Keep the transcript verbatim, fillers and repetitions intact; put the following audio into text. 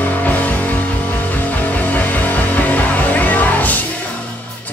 Did I really wish you?